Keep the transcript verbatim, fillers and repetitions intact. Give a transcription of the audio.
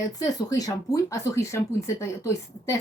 Це сухий шампунь, а сухий шампунь — це той, той те.